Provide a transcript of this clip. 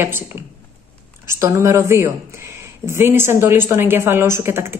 Του. Στο νούμερο 2. Δίνεις εντολή στον εγκέφαλό σου και τακτικά.